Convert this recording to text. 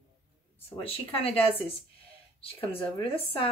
So what she kind of does is she comes over to the side.